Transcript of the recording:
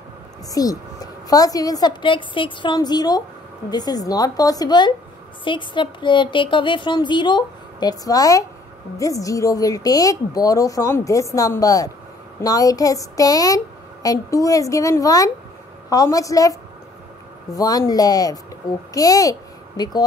See, first we will subtract 6 from 0. This is not possible. 6 take away from 0. That's why this 0 will take borrow from this number. Now it has 10 and 2 has given 1. How much left? 1 left. Okay, because